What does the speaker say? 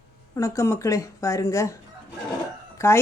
வணக்கம் மக்களே, பாருங்கள். காய்.